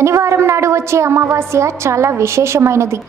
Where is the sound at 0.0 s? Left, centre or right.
Right.